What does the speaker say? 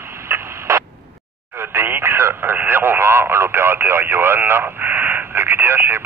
DX 020, l'opérateur Johan. Le QTH est